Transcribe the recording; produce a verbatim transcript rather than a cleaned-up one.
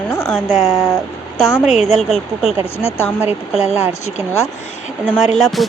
அந்த தாமரை இதழ்கள் பூக்கள் கிடச்சுன்னா தாமரை பூக்கள் எல்லாம் அடிச்சுக்கலாம். இந்த மாதிரிலாம் பூ.